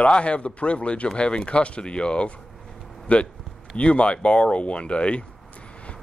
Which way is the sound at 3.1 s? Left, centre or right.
Left.